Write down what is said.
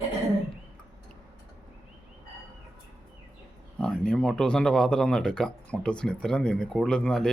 ആ, ഇനി മോട്ടോസിന്റെ പാത്രം ഒന്ന് എടുക്കാം. മോട്ടോസിന് ഇത്രയും തിന്ന് കൂടുതൽ തിന്നാലേ.